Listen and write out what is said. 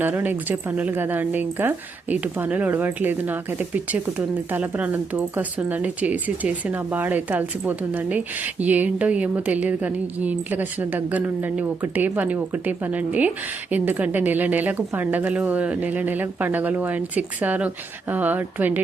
Next day పనులు కదా అండి. ఇంకా ఇటు పనులు ఒడవట్లేదు, నాకైతే పిచ్చెక్కుతుంది, తల ప్రాణం తోకొస్తుందండి. చేసి చేసి నా బాడైతే అలసిపోతుందండి. ఏంటో ఏమో తెలియదు కానీ ఈ ఇంట్లోకి వచ్చిన దగ్గర నుండండి ఒకటే పని ఒకటే పని అండి. ఎందుకంటే నెల నెలకు పండగలు, నెల నెలకు పండగలు అండ్ 6 or 20.